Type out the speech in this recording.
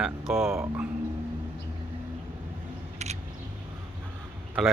ก็ อะไร